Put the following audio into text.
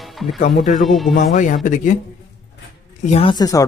मैं कम्यूटेटर को घुमाऊंगा, यहाँ पे देखिए यहाँ से शॉर्ट।